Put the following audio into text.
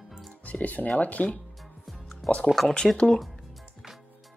Selecionei ela aqui. Posso colocar um título.